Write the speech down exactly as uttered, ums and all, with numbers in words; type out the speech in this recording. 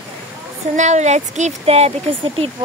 So now let's give the, because the people.